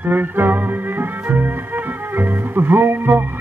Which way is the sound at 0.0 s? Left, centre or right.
Right.